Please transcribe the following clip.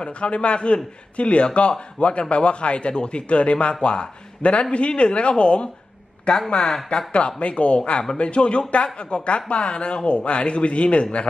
ฝั่งตรงข้ามได้มากขึ้น ที่เหลือก็วัดกันไปว่าใครจะดวง trigger ได้มากกว่า ดังนั้นวิธีหนึ่งนะครับผม กักมากักกลับไม่โกงมันเป็นช่วงยุคกักก็กักบ้างนะครับผมนี่คือวิธีที่หนึ่งนะครับ